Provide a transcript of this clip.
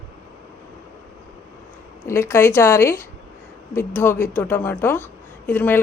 ಇಲ್ಲಿ ಕೈ ಜಾರಿ ಬಿದ್ದು ಹೋಗಿತ್ತು ಟೊಮೆಟೊ. ಇದ್ರ ಮೇಲೆ.